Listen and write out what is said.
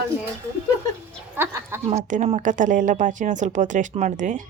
ಮತ್ತು ನಮ್ಮ ಅಕ್ಕ ತಲೆ ಎಲ್ಲ ಬಾಚಿ ಒಂದು ಸ್ವಲ್ಪ ಹೊತ್ತು ರೆಸ್ಟ್ ಮಾಡಿದ್ವಿ.